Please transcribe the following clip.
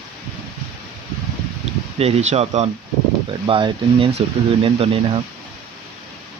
เลขที่ชอบตอนเปิด buy เน้นสุดก็คือเน้นตัวนี้นะครับ